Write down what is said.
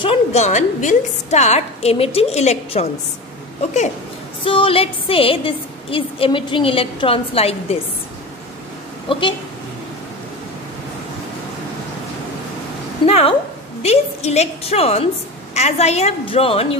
Gun will start emitting electrons. Okay, so let's say this is emitting electrons like this. Okay, now these electrons, as I have drawn, you